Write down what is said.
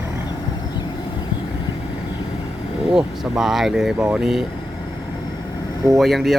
โอ้สบายเลยบ่อนี้ กลัวอย่างเดียว